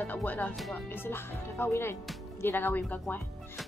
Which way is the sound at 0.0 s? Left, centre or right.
Left.